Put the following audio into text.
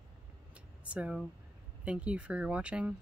So thank you for watching.